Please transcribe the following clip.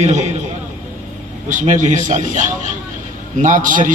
हो, उसमें भी हिस्सा लिया। नात शरीफ।